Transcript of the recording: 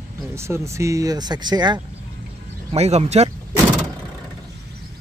Sơn xi sạch sẽ, máy gầm chất.